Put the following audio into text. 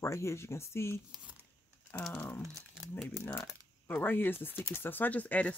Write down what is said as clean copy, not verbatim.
Right here, as you can see, maybe not, but right here is the sticky stuff. So I just added